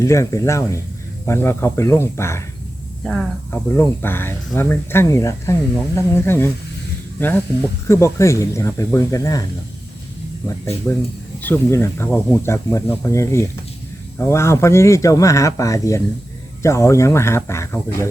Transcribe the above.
เรื่องเป็นเล่านี่วันว่าเขาไปลงป่า จ้า เขาไปลงป่าว่ามันทั้งนี่ละทั้งหนองทั้งนี้ทั้งนี้ นะผมบ่คือบ่เคยเห็นแต่เราไปเบิ่งกันหน้าเนาะ มาไปเบิ่งซุ่มอยู่นั่นเขาว่าฮู้จักหมดเนาะพ่อใหญ่ลี เขาว่าเอาพ่อใหญ่ลีเจ้ามาหาป่าเดียนเจ้าเอาหยังมาหาป่าเขาก็เลียว